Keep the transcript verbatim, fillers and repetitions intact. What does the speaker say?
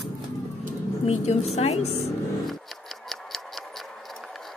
Medium size.